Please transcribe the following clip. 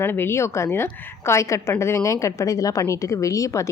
அதனால் வெளியே உட்காந்து தான் காய் கட் பண்ணுறது, வெங்காயம் கட் பண்ணுறது இதெல்லாம் பண்ணிட்டு இருக்கு. வெளியே.